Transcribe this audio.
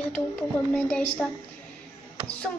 YouTube-kommenteista. Sun.